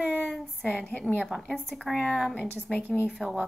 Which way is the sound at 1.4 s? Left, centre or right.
Centre.